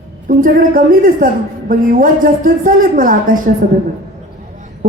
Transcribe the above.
तुमच्याकडे कमी दिसतात, म्हणजे युवा जास्त दिसायलेत मला आकाशच्या सभेमध्ये.